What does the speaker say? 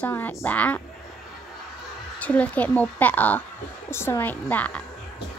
Something like that. To look it more better, or something like that.